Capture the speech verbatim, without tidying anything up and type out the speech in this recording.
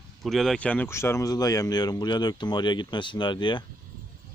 Buraya da kendi kuşlarımızı da yemliyorum. Buraya döktüm oraya gitmesinler diye.